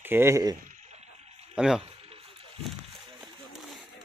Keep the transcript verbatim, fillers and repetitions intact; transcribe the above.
Ke. Amyo.